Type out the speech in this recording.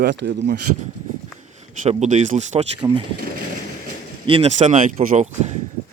То я думаю, що ще буде із листочками. І не все навіть пожовкле.